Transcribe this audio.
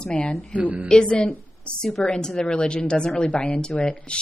Man who isn't super into the religion, doesn't really buy into it.